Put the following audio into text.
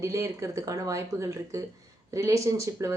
Delay இருக்கிறதுக்கான வாய்ப்புகள் இருக்குது. ரிலேஷன்ஷிப்பில்.